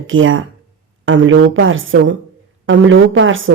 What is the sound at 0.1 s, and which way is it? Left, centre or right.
A woman's voice, right.